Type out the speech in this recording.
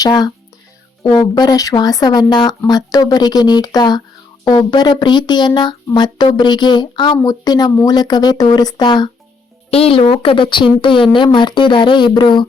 ಒಬ್ಬರ ಶ್ವಾಸವನ್ನ ಮತ್ತೊಬ್ಬರಿಗೆ ನೀಡ್ತಾ, ಒಬ್ಬರ ಪ್ರೀತಿಯನ್ನ ಮತ್ತೊಬ್ಬರಿಗೆ ಆ ಮುತ್ತಿನ ಮೂಲಕವೇ ತೋರಿಸ್ತಾ ಈ ಲೋಕದ ಚಿಂತೆಯನ್ನೇ ಮರ್ತಿದ್ದಾರೆ ಇಬ್ರು.